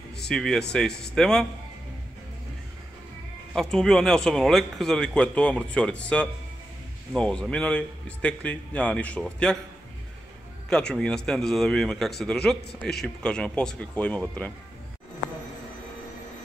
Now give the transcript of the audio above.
CVSA система. Автомобилът не е особено лек, заради което амортисьорите са много заминали, изтекли, няма нищо в тях. Качваме ги на стенда, за да видим как се държат и ще ви покажем после какво има вътре.